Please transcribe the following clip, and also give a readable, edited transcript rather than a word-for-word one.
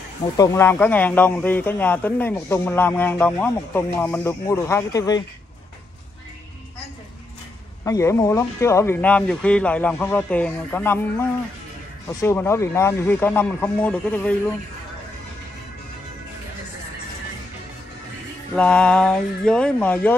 Một tuần làm cả ngàn đồng thì cả nhà tính đi, một tuần mình làm ngàn đồng á, một tuần là mình được mua được hai cái tivi. Nó dễ mua lắm, chứ ở Việt Nam nhiều khi lại làm không ra tiền cả năm á. Hồi xưa mình ở Việt Nam nhiều khi cả năm mình không mua được cái tivi luôn. Là giới.